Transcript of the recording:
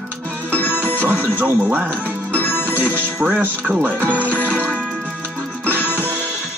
Something's on the line. Express Collect.